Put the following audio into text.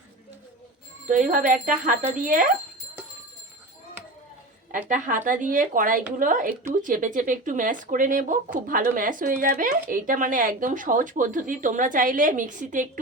তো এইভাবে একটা হাতা দিয়ে কড়াইগুলো একটু চেপে চেপে একটু ম্যাশ করে নেব, খুব ভালো ম্যাশ হয়ে যাবে। এইটা মানে একদম সহজ পদ্ধতি, তোমরা চাইলে মিক্সিতে একটু।